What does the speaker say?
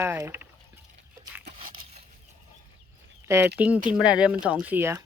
แต่ติ้งกินไม่ได้เลยมันท้องเสีย